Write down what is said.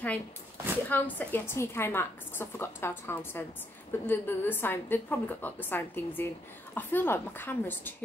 Is it Home Sense? Yeah, TK Maxx, because I forgot to go to HomeSense. But they're the same, they've probably got like the same things in. I feel like my camera's too